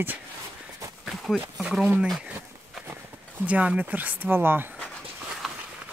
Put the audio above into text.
Какой огромный диаметр ствола.